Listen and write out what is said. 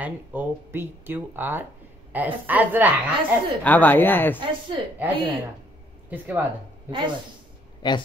N O P Q R S S रहेगा। S. अब आई ना S. S. S रहेगा। किसके बाद? S. S.